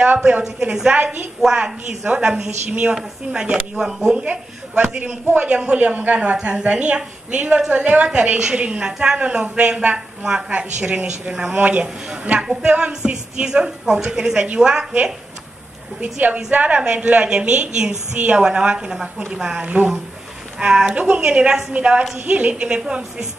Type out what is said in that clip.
Mojawapo ya utekelezaji wa agizo la Mheshimiwa Kassim Majaliwa Mbunge, Waziri Mkuu wa Jamhuri ya Muungano wa Tanzania, lililotolewa tarehe 25 Novemba mwaka 2021 na kupewa msisitizo kwa utekelezaji wake kupitia Wizara ya Maendeleo ya Jamii, Jinsia, Wanawake na Makundi Maalum. Ndugu mgeni rasmi, dawati hili limepewa msisitizo.